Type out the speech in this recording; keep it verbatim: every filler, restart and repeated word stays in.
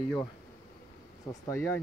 Ее состояние.